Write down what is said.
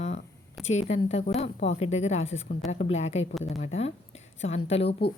చేతంతా కూడా పాకెట్ దగ్గర రాసేసుకుంటారు, అక్కడ బ్లాక్ అయిపోతుంది అనమాట. సో అంతలోపు.